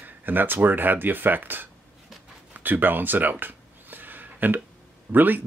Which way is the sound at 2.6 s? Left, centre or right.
Right.